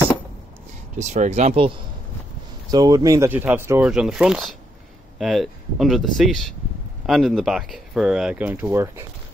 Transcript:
Just for example. So it would mean that you'd have storage on the front, under the seat, and in the back for going to work.